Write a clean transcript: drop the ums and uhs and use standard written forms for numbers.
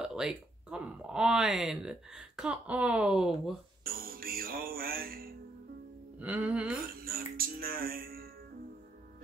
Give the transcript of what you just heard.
Like, come on. Come on. Be alright. Mm-hmm. But I'm not tonight.